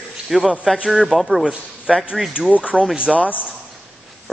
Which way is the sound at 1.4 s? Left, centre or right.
Centre.